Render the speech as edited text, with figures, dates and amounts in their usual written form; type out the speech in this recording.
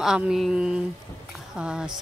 Aming